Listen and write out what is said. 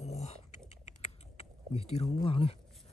Wih, tira wah ni.